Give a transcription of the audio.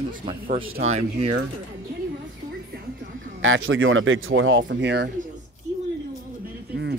This is my first time here. Actually doing a big toy haul from here.